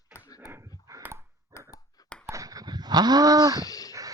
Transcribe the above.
아.